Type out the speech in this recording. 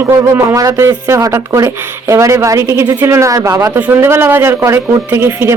করবো, মামারা তো এসছে হঠাৎ করে, এবারে বাড়িতে কিছু ছিল না, আর বাবা তো সন্ধেবেলা বাজার করে কোর্ট থেকে ফিরে।